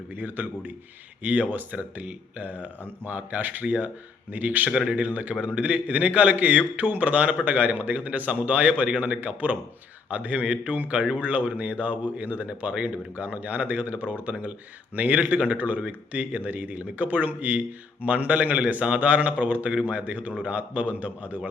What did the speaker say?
വിലയിരുത്തൽ കൂടി ഈ അവസരത്തിൽ രാഷ്ട്രീയ നിരീക്ഷകരുടെ ഇടയിൽ നിന്നൊക്കെ വരുന്നുണ്ട്. ഇതിനേക്കാളൊക്കെ ഏറ്റവും പ്രധാനപ്പെട്ട കാര്യം, അദ്ദേഹത്തിന്റെ സമുദായ പരിഗണനയ്ക്കപ്പുറം അദ്ദേഹം ഏറ്റവും കഴിവുള്ള ഒരു നേതാവ് എന്ന് തന്നെ പറയേണ്ടി വരും. കാരണം ഞാൻ അദ്ദേഹത്തിന്റെ പ്രവർത്തനങ്ങൾ നേരിട്ട് കണ്ടിട്ടുള്ള ഒരു വ്യക്തി എന്ന രീതിയിൽ മിക്കപ്പോഴും ഈ മണ്ഡലങ്ങളിലെ സാധാരണ പ്രവർത്തകരുമായി അദ്ദേഹത്തിനുള്ള ഒരു ആത്മബന്ധം അത്